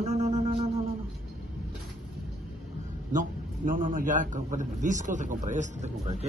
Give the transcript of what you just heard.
No, no, no, no, no, no, no, no. No, no, no, no, ya compré discos, te compré esto, te compré aquello.